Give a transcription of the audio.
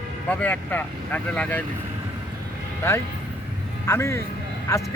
ভাবে একটা কাজে লাগাই দিচ্ছে। তাই আমি আজকে।